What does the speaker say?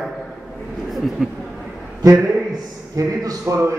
Queridos coroinhas,